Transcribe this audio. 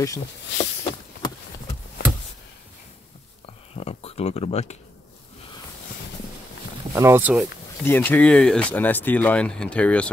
A quick look at the back. And also the interior is an ST line interior, so